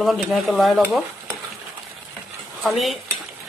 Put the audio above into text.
অলপমান ধুনীয়াকৈ লৰাই ল'ব। খালি।